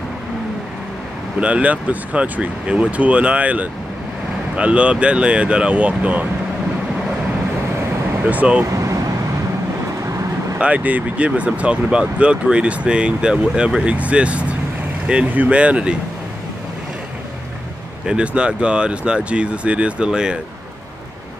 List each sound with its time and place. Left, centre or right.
1.4 s speech: right
8.3 s speech: right
8.7 s vehicle: right
10.6 s speech: right
18.0 s speech: centre